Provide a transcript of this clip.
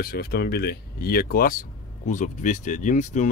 В автомобиле Е-класс, кузов 211 у